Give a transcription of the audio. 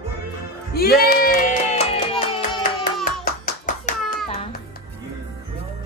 Yay!